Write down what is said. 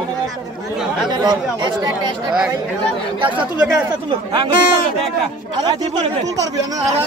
একটা তুলো, একটা তুলো। আরে তুল পারবি।